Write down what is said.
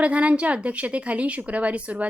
प्रधानांच्या अध्यक्षतेखाली शुक्रवारी सुरुवात.